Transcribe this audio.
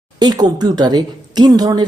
এই কম্পিউটারে তিন ধরনের।